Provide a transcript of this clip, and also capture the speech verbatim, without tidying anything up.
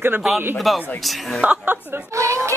Gonna be. On the boat. On the